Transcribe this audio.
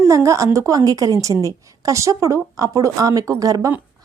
ఆనందంగా అందుకు అంగీకరించింది. కశ్యపుడు అప్పుడు ఆమెకు గర్భం.